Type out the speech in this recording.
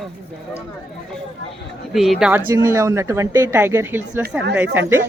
ఇది డార్జిలింగ్లో ఉన్నటువంటి టైగర్ హిల్స్లో సన్ రైజ్ అండి.